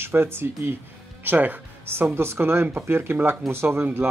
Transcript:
Szwecji i Czech są doskonałym papierkiem lakmusowym dla